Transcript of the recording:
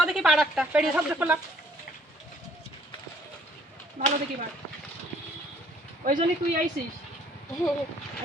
দেখি পাড়াটা পেরিয়ে সব করলাম, ভালো দেখি পাড়। ওই জন্যই তুই আইসিস।